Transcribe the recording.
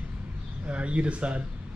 You decide.